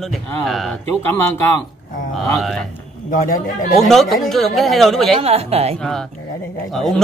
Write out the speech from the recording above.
Nước đi. Chú cảm ơn con. Rồi để uống nước cũng cái thấy thương đúng vậy. Uống.